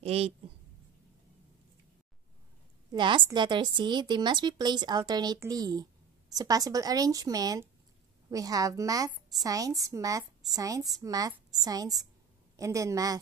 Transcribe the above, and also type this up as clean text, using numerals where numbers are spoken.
8. Last, letter C, they must be placed alternately. So possible arrangement, we have math, science, math, science, math, science, and then math.